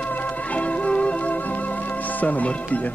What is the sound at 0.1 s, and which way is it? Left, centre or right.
Music, left.